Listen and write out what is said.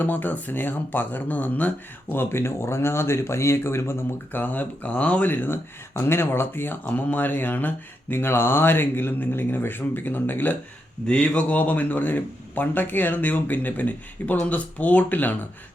അത്രമാത്രം സ്നേഹം പകർന്നു തന്ന് പിന്നെ ഉറങ്ങാതെ ഒരു പനിയൊക്കെ വരുമ്പോൾ നമുക്ക് കാവലിരുന്ന് അങ്ങനെ വളർത്തിയ അമ്മമാരെയാണ് നിങ്ങൾ ആരെങ്കിലും നിങ്ങളിങ്ങനെ വിഷമിപ്പിക്കുന്നുണ്ടെങ്കിൽ ദൈവകോപം എന്ന് പറഞ്ഞാൽ പണ്ടൊക്കെയായിരുന്നു ദൈവം പിന്നെ പിന്നെ ഇപ്പോൾ ഓൺ the സ്പോട്ടിലാണ്.